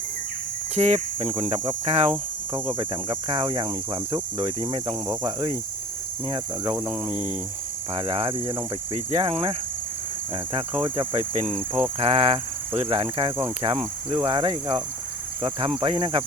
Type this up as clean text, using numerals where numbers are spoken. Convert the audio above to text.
เชฟเป็นคนทำกับข้าวเขาก็ไปทำกับข้าวอย่างมีความสุข โดยที่ไม่ต้องบอกว่า เอ้ย เนี่ยเราต้องมีภาระที่จะต้องไปกรีดยางนะ ถ้าเขาจะไปเป็นพ่อค้าเปิดร้านขายของชำหรือว่าอะไรก็ทำไปนะครับ